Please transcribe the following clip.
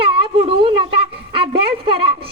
शाळा बुडवू नका, अभ्यास करा.